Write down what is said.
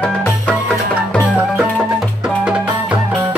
(no speech)